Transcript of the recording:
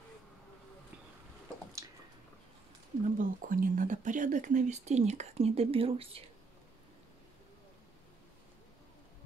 На балконе надо порядок навести, никак не доберусь.